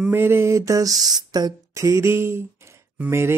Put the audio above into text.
मेरे दस्तक 3, मेरे।